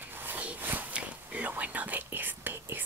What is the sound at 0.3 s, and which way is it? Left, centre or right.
Whispering, right.